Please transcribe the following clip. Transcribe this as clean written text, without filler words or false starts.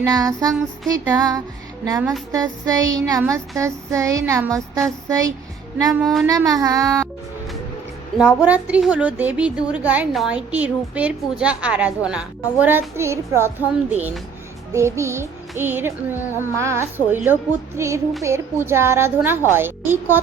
সংস্থিতা নমস্তস্যৈ নমস্তস্যৈ নমস্তস্যৈ নমো নমঃ। নবরাত্রি হলো দেবী দুর্গার 9টি রূপের পূজা আরাধনা। নবরাত্রির প্রথম দিন দেবীর মা শৈলপুত্রী রূপের পূজা আরাধনা হয়। এই।